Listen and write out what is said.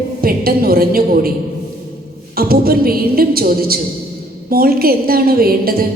പെട്ടെന്നുറഞ്ഞുകൂടി. അപ്പൂപ്പൻ വീണ്ടും ചോദിച്ചു, മോൾക്ക് എന്താണ് വേണ്ടത്?